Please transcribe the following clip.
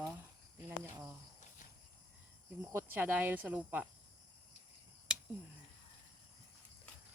Tingnan niyo, oh. Yumukot siya dahil sa lupa.